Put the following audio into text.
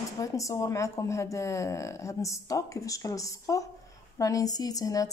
بغيت نصور معكم هاد نص الطوق كيفاش كنلصقوه، راني نسيت هنا.